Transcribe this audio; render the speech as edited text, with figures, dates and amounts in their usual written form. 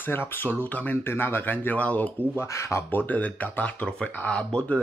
Hacer absolutamente nada, que han llevado a Cuba al borde del catástrofe, al borde.